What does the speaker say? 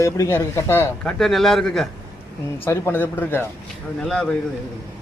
எப்படிங்க இருக்குது கட்டை? கட்டை நல்லா இருக்குங்க. சரி பண்ணது எப்படி இருக்கு? அது நல்லா இருக்குது.